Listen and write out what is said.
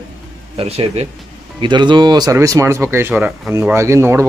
ತರಿಸೈತಿ. ಇದರದು service ಮಾಡಿಸ್ಬೇಕು ಈಶ್ವರ, ಅಂದ್ ಒಳಗಿನ ನೋಡ್ಬೇಕು.